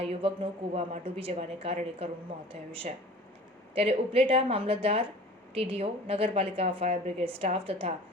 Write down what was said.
યુવકનું કૂવામાં ડૂબી જવાને કારણે કરુણ મોત થયું છે. ત્યારે ઉપલેટા મામલતદાર, ટીડીઓ, નગરપાલિકા fire brigade staff તથા